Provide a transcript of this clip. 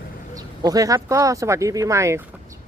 โอเคครับ ก็สวัสดีปีใหม่